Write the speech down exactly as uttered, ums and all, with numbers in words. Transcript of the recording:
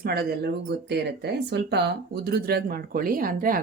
ಮಾಡೋದೆಲ್ಲರಿಗೂ ಗೊತ್ತೇ ಇರುತ್ತೆ. ಸ್ವಲ್ಪ ಉದ್ರುದ್ರಾಗಿ ಮಾಡ್ಕೊಳ್ಳಿ, ಅಂದರೆ.